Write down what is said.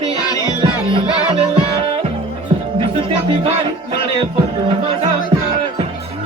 आणि लाली लाल लाल दिसते ती भारी, म्हणे फोटो माझा.